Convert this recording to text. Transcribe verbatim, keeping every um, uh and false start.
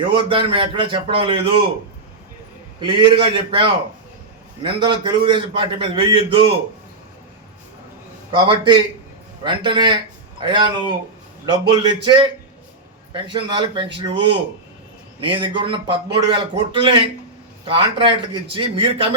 ఇవ్వద్దని మేము ఎక్కడా చెప్పడం లేదు. క్లియర్గా చెప్పాం. నిందలు తెలుగుదేశం పార్టీ మీద వెయ్యొద్దు. కాబట్టి వెంటనే అయ్యా, నువ్వు డబ్బులు తెచ్చి పెన్షన్ దానికి పెన్షన్ ఇవ్వు. నీ దగ్గర ఉన్న పదమూడు వేల కోట్లని కాంట్రాక్ట్కి ఇచ్చి మీరు కమి.